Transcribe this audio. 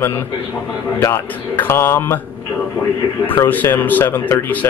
.com, ProSim 737.